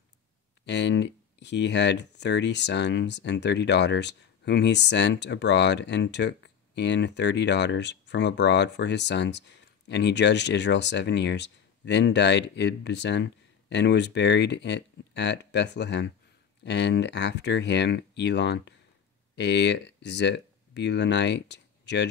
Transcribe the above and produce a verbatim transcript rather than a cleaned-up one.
And he had thirty sons and thirty daughters, whom he sent abroad, and took in thirty daughters from abroad for his sons. And he judged Israel seven years. Then died Ibzan, and was buried at Bethlehem. And after him Elon, a Zebulunite, judged.